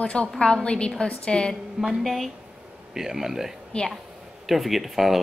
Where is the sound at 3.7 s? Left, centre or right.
Left.